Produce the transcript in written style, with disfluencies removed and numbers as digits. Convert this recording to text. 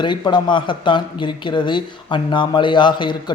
திரைப்படமாகத்தான் இருக்கிறது. அண்ணாமலையாக இருக்கட்டும்.